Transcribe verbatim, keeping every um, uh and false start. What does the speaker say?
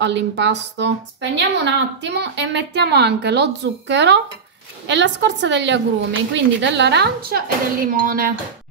all'impasto. Spegniamo un attimo e mettiamo anche lo zucchero e la scorza degli agrumi, quindi dell'arancia e del limone.